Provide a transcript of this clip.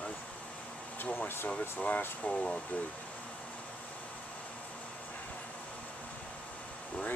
I told myself it's the last hole I'll dig. Right.